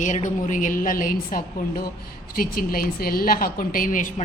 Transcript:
ಎರಡು ಮೂರು ಎಲ್ಲ ಲೈನ್ಸ್ ಹಾಕ್ಕೊಂಡು, ಸ್ಟಿಚಿಂಗ್ ಲೈನ್ಸು ಎಲ್ಲ ಹಾಕ್ಕೊಂಡು ಟೈಮ್ ವೇಸ್ಟ್.